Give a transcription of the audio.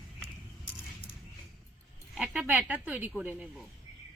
একটা ব্যাটার তৈরি করে নেব।